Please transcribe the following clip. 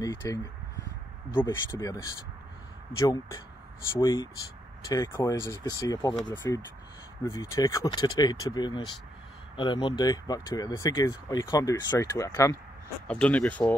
Eating rubbish, to be honest. Junk, sweets, takeaways. As you can see, I probably have a food review takeaway today, to be honest. And then Monday, back to it. And the thing is, oh, you can't do it straight away. I can. I've done it before.